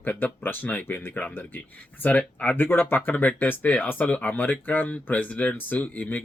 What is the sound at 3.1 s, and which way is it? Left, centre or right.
Speech, left.